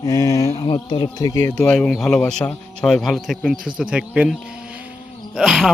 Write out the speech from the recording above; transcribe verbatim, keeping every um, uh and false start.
আমার তরফ থেকে দোয়া এবং ভালোবাসা। সবাই ভালো থাকবেন, সুস্থ থাকবেন।